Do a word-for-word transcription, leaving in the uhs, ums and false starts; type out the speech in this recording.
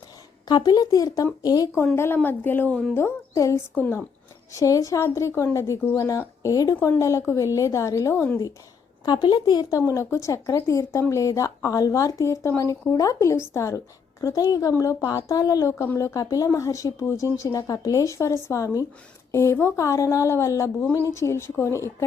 కపిల తీర్థం ఏ కొండల మధ్యలో ఉందో తెలుసుకుందాం. శేషాద్రి కొండ దిగువన ఏడు కొండలకు వెళ్ళే దారిలో ఉంది. కపిల తీర్థమునకు చక్రతీర్థం లేదా ఆళ్వార్ తీర్థం అని కూడా పిలుస్తారు. కృతయుగంలో పాతాళ లోకంలో కపిల మహర్షి పూజించిన కపిలేశ్వర స్వామి ఏవో కారణాల వల్ల భూమిని చీల్చుకొని ఇక్కడ.